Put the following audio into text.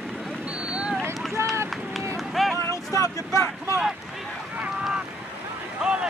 Come on, don't stop, get back, come on.